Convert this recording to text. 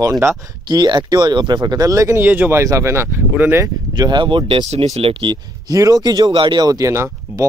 Honda की Activa prefer करते हैं। लेकिन ये जो भाई साहब है ना, उन्होंने जो है वो डेस्टिनी सिलेक्ट की। हीरो की जो गाड़ियाँ होती है ना,